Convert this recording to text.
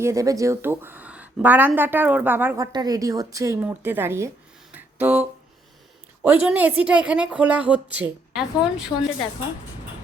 দিয়ে দেবে, যেহেতু বারান্দাটার ওর বাবার ঘরটা রেডি হচ্ছে এই মুহূর্তে দাঁড়িয়ে, তো ওই জন্য এসিটা এখানে খোলা হচ্ছে। এখন সন্ধে দেখো।